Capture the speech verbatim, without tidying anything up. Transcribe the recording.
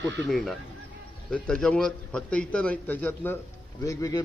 कोटी मिळणार. तर त्याच्यामुळं फक्त इथं नाही, त्याच्यातनं वेगवेगळे.